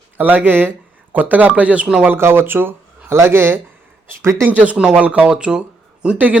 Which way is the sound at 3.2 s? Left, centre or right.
Right.